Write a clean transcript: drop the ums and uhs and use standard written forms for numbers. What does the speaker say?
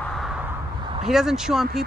He doesn't chew on people.